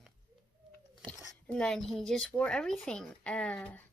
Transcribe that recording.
And then he just wore everything.